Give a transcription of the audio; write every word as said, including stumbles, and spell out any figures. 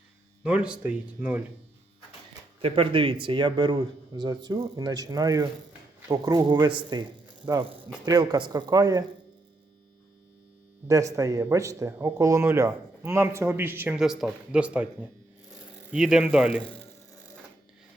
нуль стоїть, нуль. Тепер дивіться, я беру за цю і починаю по кругу вести. Да, стрілка скакає. Де стає, бачите? Около нуля. Ну, нам цього більше, ніж достатньо. Їдемо далі.